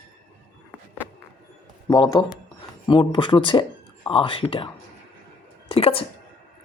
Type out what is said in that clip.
বলতো? মোট প্রশ্ন হচ্ছে 80টা, ঠিক আছে?